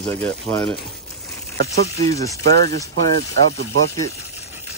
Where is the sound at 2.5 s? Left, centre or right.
Right.